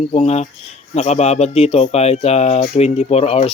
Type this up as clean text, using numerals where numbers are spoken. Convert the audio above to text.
Pong nakababad dito kahit 24 hours.